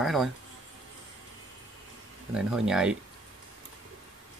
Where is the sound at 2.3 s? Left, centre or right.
Centre.